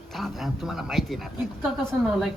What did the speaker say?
दादा, तुम्हाला माहिती आहे ना आता. इतका कसा नालायक?